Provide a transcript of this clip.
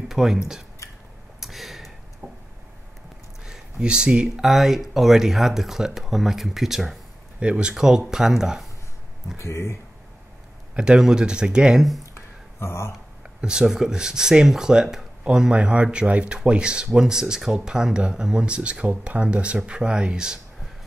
Point. You see, I already had the clip on my computer. It was called Panda. Okay. I downloaded it again. And so I've got the same clip on my hard drive twice. Once it's called Panda and once it's called Panda Surprise.